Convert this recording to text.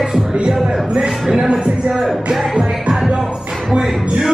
And your ass next, and I'ma take your ass back like I don't with you.